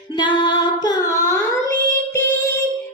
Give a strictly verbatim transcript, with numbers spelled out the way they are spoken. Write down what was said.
నా పాలిటి.